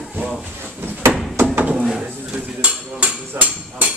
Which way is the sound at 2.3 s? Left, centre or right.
Right.